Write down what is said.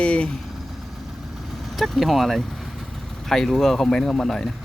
จักยี่ห้ออะไร ใครรู้ก็คอมเมนต์เข้ามาหน่อยนะ